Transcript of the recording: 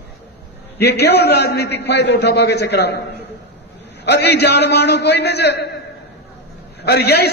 ये केवल राजनीतिक फायदा उठाबा के चक्कर में। और ये जाल मानो कोई न जे। और यही।